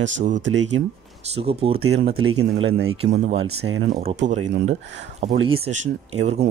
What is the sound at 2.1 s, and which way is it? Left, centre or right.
Speech, right.